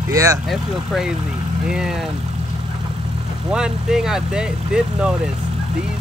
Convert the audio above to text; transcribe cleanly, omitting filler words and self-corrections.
Yeah. It feel crazy. And one thing I did notice, these